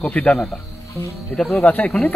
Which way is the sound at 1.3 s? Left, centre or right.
Centre.